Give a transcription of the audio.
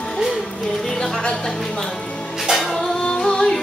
Hindi nakakanta ni Mami.